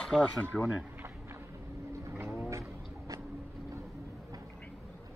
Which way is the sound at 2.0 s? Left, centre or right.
Right.